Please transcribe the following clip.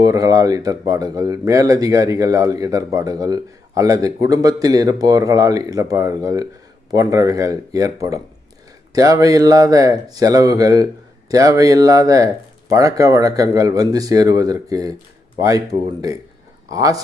அவர்களால் இடர்பாடுகள், மேலதிகாரிகளால் இடர்பாடுகள் அல்லது குடும்பத்தில் இருப்பவர்களால் இடர்பாடுகள் போன்றவைகள் ஏற்படும். தேவையில்லாத செலவுகள், தேவையில்லாத பழக்க வழக்கங்கள் வந்து சேருவதற்கு வாய்ப்பு உண்டு.